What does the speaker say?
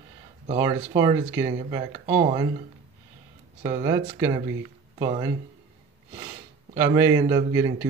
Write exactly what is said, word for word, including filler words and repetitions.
The hardest part is getting it back on, so that's gonna be fun. I may end up getting two.